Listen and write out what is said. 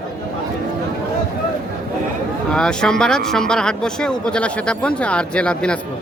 সোমবার আজ সোমবার হাট বসে উপজেলা সেতাবগঞ্জ আর জেলা দিনাজপুর।